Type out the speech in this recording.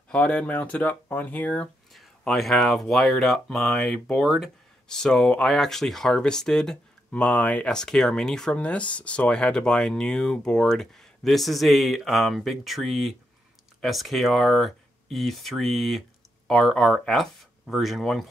Hot end mounted up on here. I have wired up my board. So I actually harvested my SKR Mini from this. So I had to buy a new board. This is a Bigtree SKR E3 RRF version